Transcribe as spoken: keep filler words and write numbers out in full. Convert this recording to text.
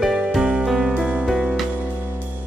(no speech)